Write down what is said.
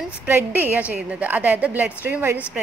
Spread ചെയ്യുക ചെയ്യുന്നത്. അതായത് ബ്ലഡ് സ്ട്രീം വഴി സ്പ്രെഡ്.